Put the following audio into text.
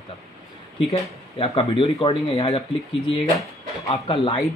तब, ठीक है। ये आपका वीडियो रिकॉर्डिंग है, यहाँ जब क्लिक कीजिएगा तो आपका लाइव।